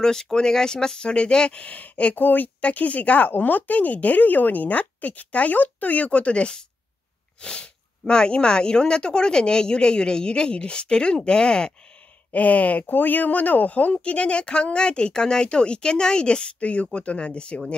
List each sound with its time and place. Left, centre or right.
0.0 s speech: centre
1.7 s speech: left
2.1 s speech: left
3.3 s a woman's voice: left; by 11.7 s centre
12.3 s speech: left
14.0 s a woman's voice: left